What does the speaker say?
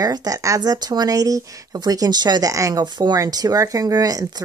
That adds up to 180. If we can show that angle 4 and 2 are congruent and